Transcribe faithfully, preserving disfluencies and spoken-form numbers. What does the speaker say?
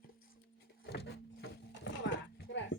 Ова, крас.